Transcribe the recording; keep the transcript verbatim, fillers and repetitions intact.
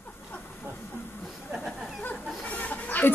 It.